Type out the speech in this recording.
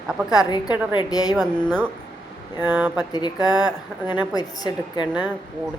അപ്പോൾ കറിയൊക്കെ റെഡിയായി വന്നു. പത്തിരിയൊക്കെ അങ്ങനെ പൊരിച്ചെടുക്കണം. കൂടുതൽ.